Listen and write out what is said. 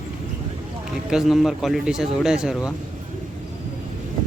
एकच नंबर क्वालिटीच्या जोड्या आहे सर्व.